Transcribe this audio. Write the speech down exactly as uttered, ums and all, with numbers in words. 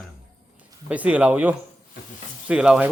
ไปซื้อเราอยู่ ซื้อเราให้